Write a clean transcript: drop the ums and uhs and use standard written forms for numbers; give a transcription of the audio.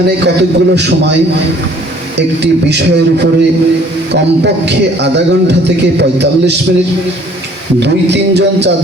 কতগুলো সময় একটি বিষয়ের উপরে কমপক্ষে আধা ঘন্টা থেকে 45 মিনিট, 2-3 জন 4।